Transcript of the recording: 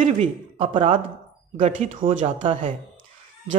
फिर भी अपराध गठित हो जाता है।